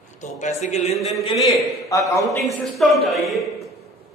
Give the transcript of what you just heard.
तो पैसे के लेन देन के लिए अकाउंटिंग सिस्टम चाहिए।